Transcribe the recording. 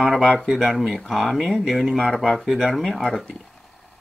මාරපාක්ෂික ධර්මයේ කාමය, දෙවෙනි මාරපාක්ෂික ධර්මයේ අරතිය.